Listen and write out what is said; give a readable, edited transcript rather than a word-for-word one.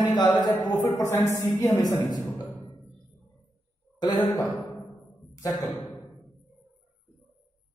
निकाल रहे, चाहे profit percent CP हमेशा नीचे होगा। क्लियर है बात? चेक करो।